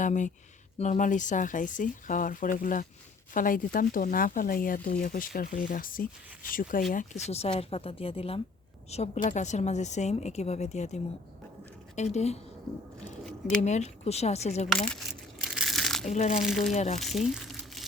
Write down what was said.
আমি নর্মালি চা খাইছি, খাওয়ার পরে এগুলা ফালাই দিতাম, তো না ফালাইয়া ধুইয়া পরিষ্কার করে রাখছি, শুকাইয়া কিছু চায়ের পাতা দিয়া দিলাম। সবগুলা গাছের মাঝে সেম একইভাবে দিয়া দিব। এই যে ডিমের খোসা আছে যেগুলা, এগুলার আমি দইয়া রাখছি।